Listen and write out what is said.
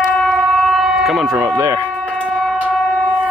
Coming from up there.